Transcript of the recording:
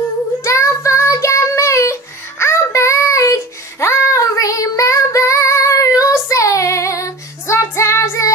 Don't forget me, I beg. I remember you said sometimes.